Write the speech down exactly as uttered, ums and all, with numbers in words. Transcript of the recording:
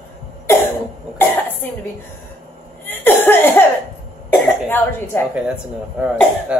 Oh, okay. I seem to be having Okay. allergy attack. Okay, that's enough. All right. Uh,